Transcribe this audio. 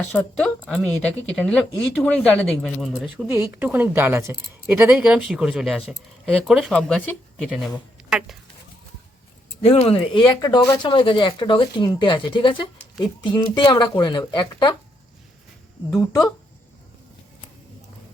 সত্ত্বেও আমি এটাকে কেটে নিলাম। এইটুকুনি ডালে দেখবেন বন্ধুরা, শুধু এইটুখানি ডাল আছে, এটাতেই কিরম শিকড় চলে আসে। এক এক করে সব গাছই কেটে নেব। দেখুন বন্ধুরা, এই একটা ডগ আছে আমার কাছে, একটা ডগে তিনটে আছে, ঠিক আছে। এই তিনটে আমরা করে নেব, একটা, দুটো।